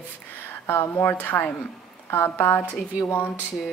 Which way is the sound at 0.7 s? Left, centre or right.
Left.